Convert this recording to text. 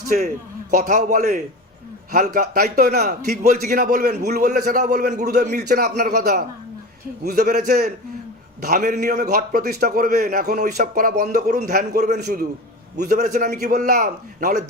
আসছে, কথাও বলে হালকা, তাই তো না? ঠিক বলছি কিনা বলবেন, ভুল বললে সেটাও বলবেন, গুরুদেব মিলছে না আপনার কথা। বুঝতে পেরেছেন? ধামের নিয়মে ঘট প্রতিষ্ঠা করবেন। এখন ওইসব করা বন্ধ করুন, ধ্যান করবেন শুধু। বুঝতে পেরেছেন আমি কি বললাম? নাহলে।